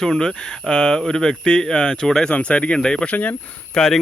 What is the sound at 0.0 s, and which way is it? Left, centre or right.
Speech, centre.